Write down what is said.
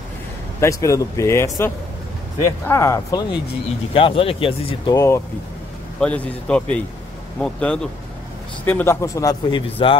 Tá esperando peça, certo? Ah, falando de carros, olha aqui as Easy Top. Olha as Easy Top aí, montando. O sistema do ar-condicionado foi revisado.